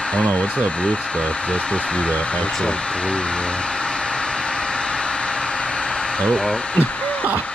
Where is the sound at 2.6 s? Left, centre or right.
Left.